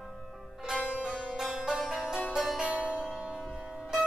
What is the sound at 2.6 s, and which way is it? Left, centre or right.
Music, right.